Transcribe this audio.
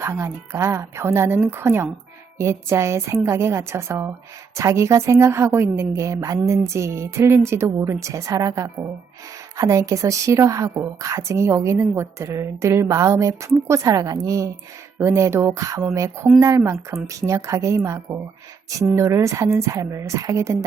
강하니까 변화는커녕 옛자의 생각에 갇혀서 자기가 생각하고 있는 게 맞는지 틀린지도 모른 채 살아가고 하나님께서 싫어하고 가증히 여기는 것들을 늘 마음에 품고 살아가니 은혜도 가뭄에 콩날 만큼 빈약하게 임하고 진노를 사는 삶을 살게 된다.